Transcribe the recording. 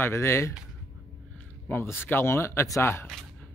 Over there, one with the skull on it. That's